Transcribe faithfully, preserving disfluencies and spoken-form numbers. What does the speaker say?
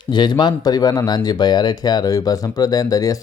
યજમાન પરિવારના નાનજીભાઈ આરેઠિયા, રવિભાણ સંપ્રદાય દરિયા.